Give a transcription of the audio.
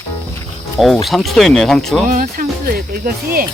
어우, 상추도 있네요, 상추. 상추도 있고 이것이.